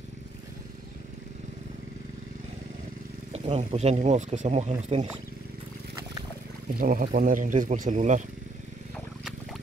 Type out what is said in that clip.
Bueno, pues ya ni modo que se mojan los tenis. Y vamos a poner en riesgo el celular.